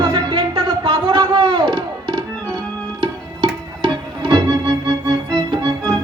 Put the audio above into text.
ট্রেনটা তো পাবো না গো।